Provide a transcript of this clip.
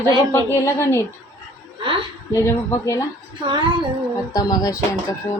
तुझ्या पप्पा केला का नीट? तुझ्या पप्पा केला? आता मगाशी यांचा फोन.